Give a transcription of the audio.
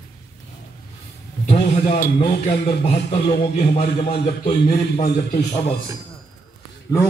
2009 के अंदर 72 लोगों की हमारी जमान जब्त हुई, मेरी जमान जब्त हुई शाहबाद से। लोग।